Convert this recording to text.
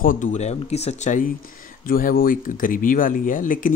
बहुत दूर है। उनकी सच्चाई जो है वो एक गरीबी वाली है, लेकिन।